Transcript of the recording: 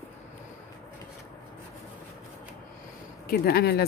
كده أنا.